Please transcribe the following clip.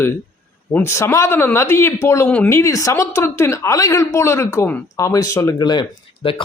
உன் சமாதான நதியைப் போலவும் உன் நீதி சமுத்திரத்தின் அலைகள் போல இருக்கும். ஆமென் சொல்லுங்களேன். இந்த.